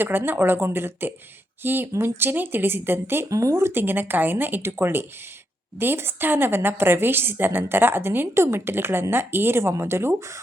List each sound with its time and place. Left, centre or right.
0.0 s a woman's voice: right
1.9 s a woman's voice: right
3.2 s a woman's voice: right